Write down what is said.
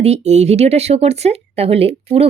যদি এই ভিডিওটা শো করছে তাহলে পুরো।